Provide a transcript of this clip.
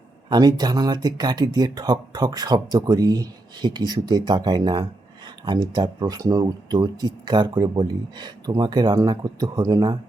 আমি জানালাতে কাঠি দিয়ে ঠক ঠক শব্দ করি, সে কিছুতেই তাকায় না। আমি তার প্রশ্নের উত্তর চিৎকার করে বলি, তোমাকে রান্না করতে হবে না।